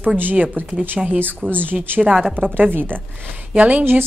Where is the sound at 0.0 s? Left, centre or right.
Right.